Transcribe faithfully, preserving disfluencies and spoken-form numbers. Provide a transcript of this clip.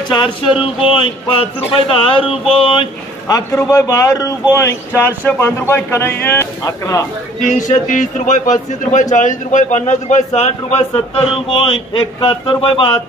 चारशे रुपये, पाच रुपये, दहा रुपये, अकरा रुपये, बारा रुपये, चारशे पंधरा रुपये कन्हैया. अकरा. तीनशे तीस रुपये, पस्तीस रुपये, चाळीस रुपये, पन्नास रुपये, साठ रुपये, सत्तर रुपये, एकाहत्तर रुपये, बहात्तर.